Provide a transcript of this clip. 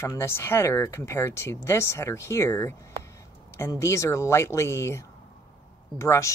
From this header compared to this header here, and these are lightly brushed.